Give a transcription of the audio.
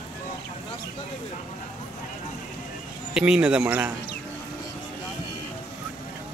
مینه ده مړه.